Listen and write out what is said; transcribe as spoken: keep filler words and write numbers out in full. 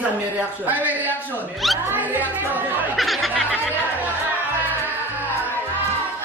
May reaction. Ay, may reaction. May reaction.